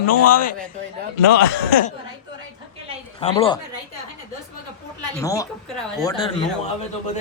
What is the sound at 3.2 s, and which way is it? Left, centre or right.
Speech, centre.